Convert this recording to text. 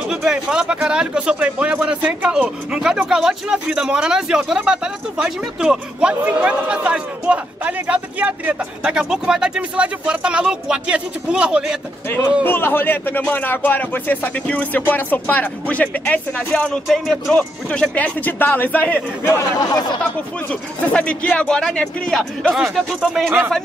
Tudo bem, fala pra caralho que eu sou playboy, agora sem caô. Nunca deu calote na vida, mora na ZO. Toda batalha tu vai de metrô. 4,50 passagem, porra, tá ligado que é treta. Daqui a pouco vai dar de MC lá de fora, tá maluco? Aqui a gente pula a roleta. Ei, pula a roleta, meu mano, agora você sabe que o seu coração para. O GPS na ZO não tem metrô, o teu GPS é de Dallas. Aí, meu amigo, você tá confuso. Você sabe que agora não é cria. Eu sustento também minha família.